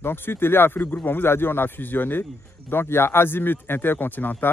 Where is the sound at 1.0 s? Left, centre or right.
Left.